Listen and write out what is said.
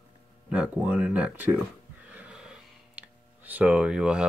Neck 1 and neck 2. So you will have